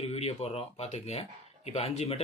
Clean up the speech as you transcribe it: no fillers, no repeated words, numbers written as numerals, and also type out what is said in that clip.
Video போடுறோம், பார்த்துக்குங்க. இப்போ 5 மெட்டல்.